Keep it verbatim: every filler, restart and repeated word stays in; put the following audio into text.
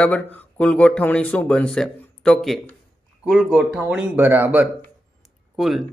બરાબર. કુલ ગોઠવણી શું બનશે? તો કે કુલ ગોઠવણી બરાબર કુલ.